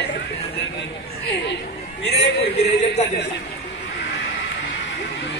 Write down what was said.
మీరే చెప్పు, మీరేం చెప్తారు?